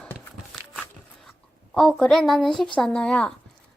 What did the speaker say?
어, 그래. 나는 14너야.